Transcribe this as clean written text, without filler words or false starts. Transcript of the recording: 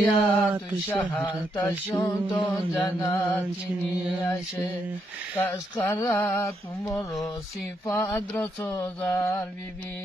تو شہر تشون تو جنا چینی اشے کشکرا کومورو صفات درسو زار بی بی۔